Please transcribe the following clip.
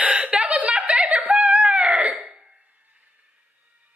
That was my favorite part.